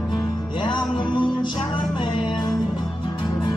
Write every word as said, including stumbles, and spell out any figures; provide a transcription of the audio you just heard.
Yeah, I'm the moonshine man.